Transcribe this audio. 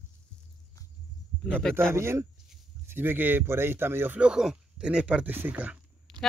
Lo apretás bien. Si ve que por ahí está medio flojo, tenés parte seca.